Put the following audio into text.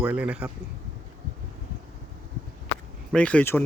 วยๆเลยนะครับ ไม่เคยชน